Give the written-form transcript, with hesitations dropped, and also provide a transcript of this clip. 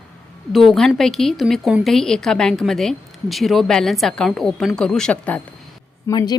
दोघांपैकी तुम्ही कोणत्याही एका बँकमध्ये zero balance account open करू शकतात. म्हणजे.